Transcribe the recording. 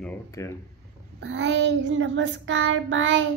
Okay. Bye, नमस्कार, bye.